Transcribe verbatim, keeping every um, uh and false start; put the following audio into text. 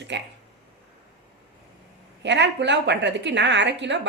இருக்கேன். இறால் புலாவ் பண்ணுறதுக்கு நான் அரை கிலோ.